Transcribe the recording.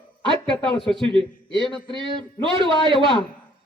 ಅತ್ಯತ್ತಾಳ ಸೊಸಿಗೆ. ಏನತ್ರಿ? ನೋಡುವ ಯವ್ವ.